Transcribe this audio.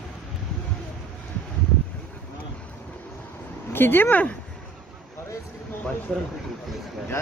Кейде ме? Başlarım.